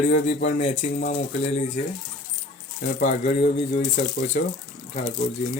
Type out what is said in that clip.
બી પણ મેચિંગમાં મોકલેલી છે. તમે પાઘડીઓ બી જોઈ શકો છો ઠાકોરજીની.